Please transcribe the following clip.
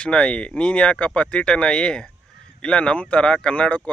ನಾಯಿ, ನೀನು ಯಾಕಪ್ಪ ತೀಟೆ ನಾಯಿ? ಇಲ್ಲ ನಮ್ಮ ಥರ ಕನ್ನಡಕ್ಕೋ.